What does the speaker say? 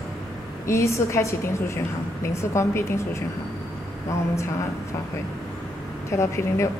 1是开启定速巡航，0是关闭定速巡航。然后我们长按返回，跳到 P06。